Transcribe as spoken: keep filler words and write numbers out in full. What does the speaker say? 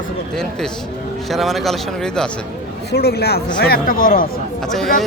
তিন পিস সেরা মানে কালেকশন তো আছে। ছোটগুলো আছে ভাই, একটা বড় আছে। আচ্ছা।